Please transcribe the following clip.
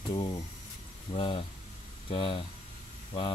Tu, va, ka, va.